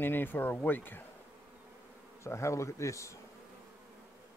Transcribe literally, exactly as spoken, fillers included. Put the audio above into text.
In here for a week. So have a look at this.